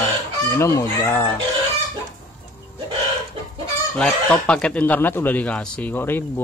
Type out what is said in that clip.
Minum udah. Laptop paket internet udah dikasih, kok ribut.